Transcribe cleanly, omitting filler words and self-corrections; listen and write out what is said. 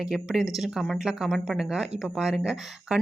எப்படி இருந்துச்சுன்னு கமெண்ட்டில் கமெண்ட் பண்ணுங்கள். இப்போ பாருங்கள்.